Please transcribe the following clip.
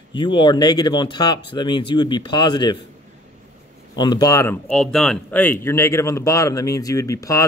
You are negative on top, so that means you would be positive on the bottom. All done. Hey, you're negative on the bottom. That means you would be positive.